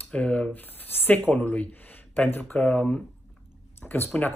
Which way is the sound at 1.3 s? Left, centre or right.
Left.